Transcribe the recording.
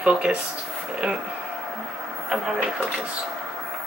Focused. I'm not really focused.